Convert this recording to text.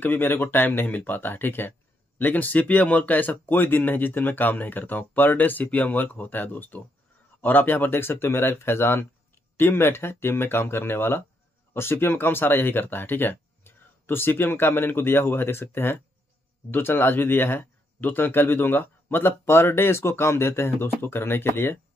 कभी मेरे को टाइम नहीं मिल पाता है, ठीक है। लेकिन सीपीएम वर्क का ऐसा कोई दिन नहीं जिस दिन मैं काम नहीं करता हूँ। Per day CPM work होता है दोस्तों। और आप यहाँ पर देख सकते हो मेरा एक फैजान टीममेट है, टीम में काम करने वाला, और सीपीएम काम सारा यही करता है, ठीक है। तो सीपीएम काम मैंने इनको दिया हुआ है, देख सकते हैं। 2 चैनल आज भी दिया है, 2 चैनल कल भी दूंगा। मतलब पर डे इसको काम देते हैं दोस्तों करने के लिए।